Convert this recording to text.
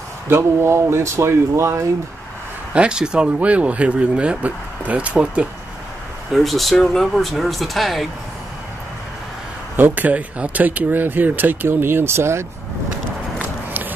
Double wall, insulated, lined. I actually thought it weighed a little heavier than that, but that's what there's the serial numbers and there's the tag. Okay, I'll take you around here and take you on the inside.